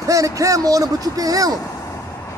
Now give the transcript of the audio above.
Pan the camera on him, but you can hear him.